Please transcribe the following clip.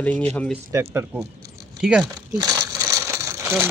लेंगे हम इस ट्रैक्टर को, ठीक है। ठीक।